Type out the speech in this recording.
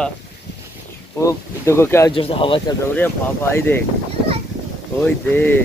वो देखो क्या जोर से हवा चल रहा है। अरे बाबा, ये देख, ओए देख।